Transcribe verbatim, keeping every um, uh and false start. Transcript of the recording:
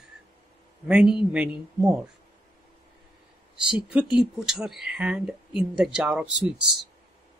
Many, many more. She quickly put her hand in the jar of sweets.